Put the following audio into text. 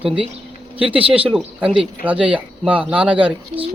ఉంది. కీర్తిశేషులు కంది రాజయ్య మా నాన్నగారి.